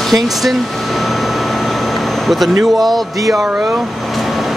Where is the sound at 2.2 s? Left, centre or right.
Centre.